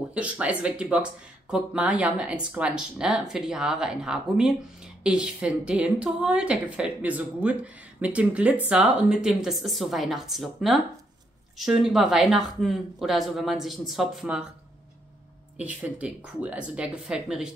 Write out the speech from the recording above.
Ich schmeiße weg die Box. Guckt mal, hier haben wir ein Scrunchie, ne? Für die Haare ein Haargummi. Ich finde den toll, der gefällt mir so gut. Mit dem Glitzer und mit dem, das ist so Weihnachtslook, ne? Schön über Weihnachten oder so, wenn man sich einen Zopf macht. Ich finde den cool, also der gefällt mir richtig.